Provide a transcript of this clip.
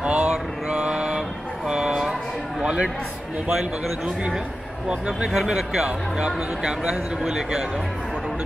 और wallets, mobile वगैरह जो भी है वो अपने अपने घर में रख के आओ, या अपना जो कैमरा है सिर्फ वो लेके आ जाओ, फोटो वोटो।